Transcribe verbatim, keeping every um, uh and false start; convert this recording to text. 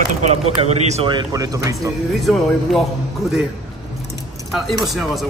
Un po' la bocca col riso e il polletto fritto. Sì, il riso me lo voglio proprio godere. Allora, io posso dire una cosa.